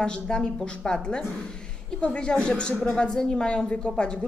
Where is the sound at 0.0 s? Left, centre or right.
Centre.